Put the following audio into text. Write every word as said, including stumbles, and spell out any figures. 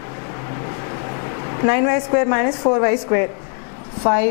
Nine y square minus four y square, five.